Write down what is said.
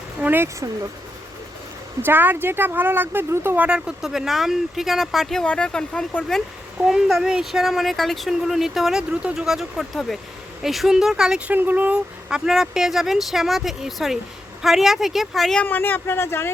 অনেক সুন্দর। যার যেটা ভালো লাগবে দ্রুত অর্ডার করতে হবে, নাম ঠিকানা পাঠিয়ে অর্ডার কনফার্ম করবেন। কম দামে এই সেরা মানের কালেকশনগুলো নিতে হলে দ্রুত যোগাযোগ করতে হবে। এই সুন্দর কালেকশনগুলো আপনারা পেয়ে যাবেন শ্যামা, সরি, ফারিয়া থেকে। ফারিয়া মানে আপনারা জানেন।